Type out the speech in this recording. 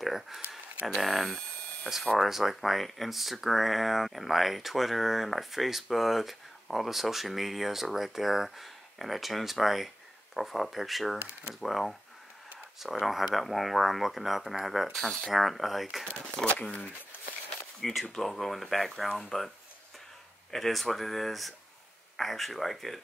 There. And then as far as like my Instagram and my Twitter and my Facebook, all the social medias are right there. And I changed my profile picture as well, so I don't have that one where I'm looking up and I have that transparent like looking YouTube logo in the background, but it is what it is. I actually like it.